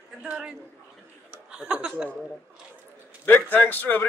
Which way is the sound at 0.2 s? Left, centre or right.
Centre.